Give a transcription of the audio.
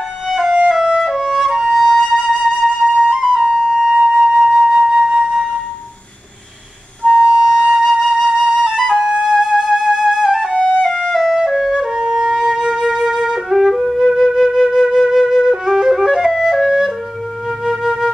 (no speech)